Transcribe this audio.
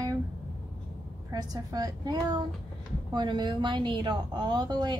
Presser foot down. I'm going to move my needle all the way